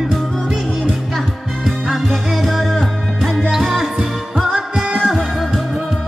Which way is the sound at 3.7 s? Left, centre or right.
Centre.